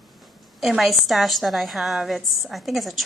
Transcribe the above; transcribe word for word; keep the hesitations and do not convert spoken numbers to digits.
In my stash that I have, it's I think it's a